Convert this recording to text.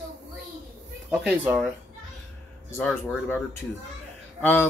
Okay, Zara. Zara's worried about her tooth.